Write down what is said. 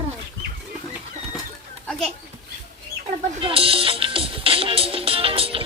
Okay. பத்துக்கலாம்.